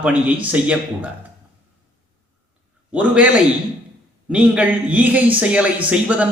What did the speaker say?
பணியை செய்யக்கூடாது. ஒருவேளை நீங்கள் ஈகை செயலை செய்வதன்